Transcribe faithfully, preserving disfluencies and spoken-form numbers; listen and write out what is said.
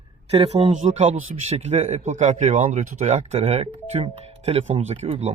Telefonunuzu kablosuz bir şekilde Apple CarPlay ve Android Auto'ya aktararak tüm telefonunuzdaki uygulama.